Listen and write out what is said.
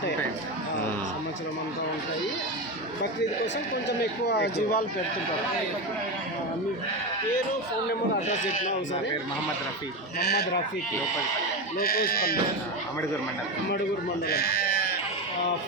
సంవత్సరం అంతా ఉంటాయి. బక్రీద్ కోసం కొంచెం ఎక్కువ జీవాలు పెడుతుంటారు. మీ పేరు, phone number, address చెప్పినా ఒకసారి. పేరు మహమ్మద్ రఫీ. మహమ్మద్ రఫీక్, లోకోస్పల్లి, అమడగూరు మండలం. అమడగూరు మండలం.